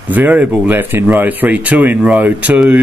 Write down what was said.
Variable left in row 3, 2 in row 2.